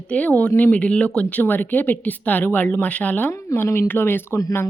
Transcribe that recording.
అయితే ఓన్లీ మిడిల్లో కొంచెం వరకే పెట్టిస్తారు వాళ్ళు మసాలా. మనం ఇంట్లో వేసుకుంటున్నాం.